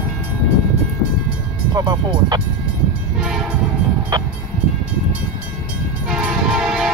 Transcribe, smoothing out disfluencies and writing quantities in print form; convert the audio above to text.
4x4.